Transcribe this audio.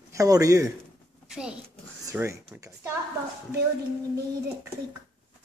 How old are you? 3. 3, okay. Start building, you need to click.